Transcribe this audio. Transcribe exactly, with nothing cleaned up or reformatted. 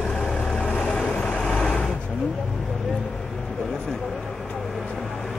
¿No? ¿Me parece?